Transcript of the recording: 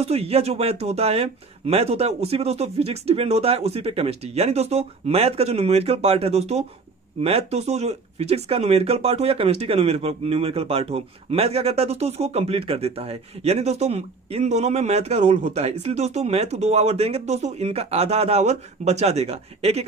दोस्तों यह जो मैथ होता है उसी पे दोस्तों फिजिक्स डिपेंड होता है, उसी पे केमिस्ट्री। यानी दोस्तों मैथ का जो न्यूमेरिकल पार्ट है दोस्तों, मैथ दोस्तों जो फिजिक्स का न्यूमेरिकल पार्ट हो या केमिस्ट्री का न्यूमेरिकल पार्ट हो, मैथ क्या करता है दोस्तों उसको कंप्लीट कर देता है। यानी दोस्तों इन दोनों में मैथ का रोल होता है। इसलिए दोस्तों मैथ को 2 आवर देंगे तो दोस्तों इनका आधा आधा आवर बचा देगा, एक एक।